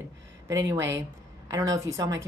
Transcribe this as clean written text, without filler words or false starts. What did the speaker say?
But anyway, I don't know if you saw my